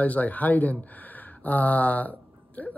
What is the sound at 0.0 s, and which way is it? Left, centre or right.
Speech, left.